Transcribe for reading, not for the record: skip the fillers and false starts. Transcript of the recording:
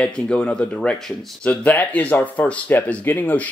Head can go in other directions. So that is our first step, is getting those